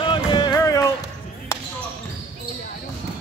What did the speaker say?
Okay, here we go.